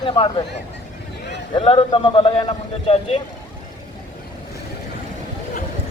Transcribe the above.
ಮಾಡಬೇಕು. ಎಲ್ಲರೂ ತಮ್ಮ ಬಲಗೈಯನ್ನು ಮುಂದೆ ಚಾಚಿ.